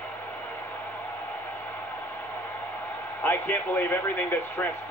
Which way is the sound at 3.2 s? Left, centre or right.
Left.